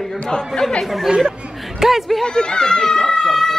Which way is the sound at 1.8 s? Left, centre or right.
Centre.